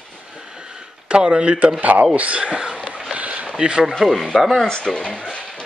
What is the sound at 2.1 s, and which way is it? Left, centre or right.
Speech, right.